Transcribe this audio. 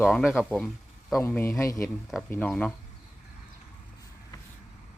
2ด้วยครับผมต้องมีให้เห็นครับพี่น้องเนาะ